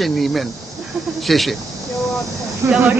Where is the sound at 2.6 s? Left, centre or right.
Right.